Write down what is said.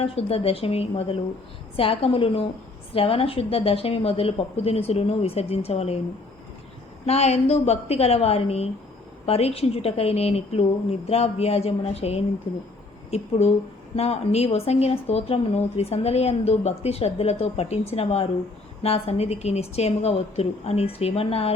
శుద్ధ దశమి మొదలు శాకములను, శ్రవణ శుద్ధ దశమి మొదలు పప్పు దినుసులను విసర్జించవలేను. నా యందు భక్తి గలవారిని పరీక్షించుటకై నేనిట్లు నిద్రావ్యాజమున శయనింతును. ఇప్పుడు నీ వొసంగిన స్తోత్రమును త్రిసంధ్యలయందు భక్తి శ్రద్ధలతో పఠించిన వారు నా సన్నిధికి నిశ్చయముగా వత్తురు అని శ్రీమన్నారాయణ.